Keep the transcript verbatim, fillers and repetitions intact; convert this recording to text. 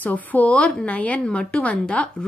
So four nine மட்டும் வந்தால்.